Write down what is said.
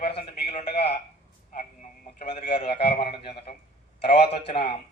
Percent మిగిలి ఉండగా ముఖ్యమంత్రి గారు అకాల మరణం చెందటం, తర్వాత వచ్చిన.